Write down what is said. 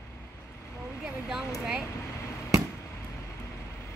Well, we get McDonald's, right?